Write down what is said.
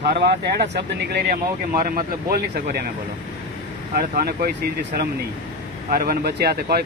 थारे वास्ते एड़ा शब्द निकले रिया मो कि मारे मतलब बोल नी सको रिया मैं बोलो। अरे थाने कोई चीज की शर्म नी। अरे वन बच्चे हाथे कोई।